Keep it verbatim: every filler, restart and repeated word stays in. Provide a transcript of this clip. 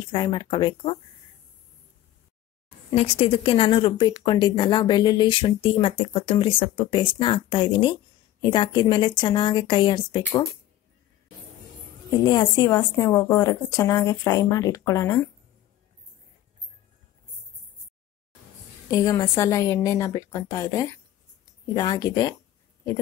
Fry ಮಾಡ್ಕೋಬೇಕು. Next ಇದಕ್ಕೆ ನಾನು ರುಬ್ಬಿ ಇಟ್ಕೊಂಡಿದ್ನಲ್ಲ ಬೆಳ್ಳುಳ್ಳಿ, ಶುಂಠಿ ಮತ್ತು ಕೊತ್ತಂಬರಿ ಸೊಪ್ಪು ಪೇಸ್ಟ್ನ ಹಾಕ್ತಾಯಿದ್ದೀನಿ. ಇದು ಹಾಕಿದ ಮೇಲೆ ಚೆನ್ನಾಗಿ ಕೈ ಆಡಿಸ್ಬೇಕು. ಇಲ್ಲಿ ಹಸಿ ವಾಸನೆ ಹೋಗೋವರೆಗೂ ಚೆನ್ನಾಗಿ ಫ್ರೈ ಮಾಡಿ ಇಟ್ಕೊಳ್ಳೋಣ. ಈಗ ಮಸಾಲ ಎಣ್ಣೆನ ಬಿಟ್ಕೊತಾ ಇದೆ. ಇದಾಗಿದೆ. ಇದು.